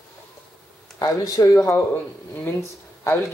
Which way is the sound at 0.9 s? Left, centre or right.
Left.